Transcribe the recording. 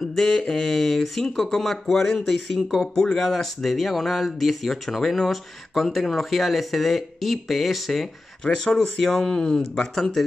De 5,45 pulgadas de diagonal, 18 novenos, con tecnología LCD IPS, resolución bastante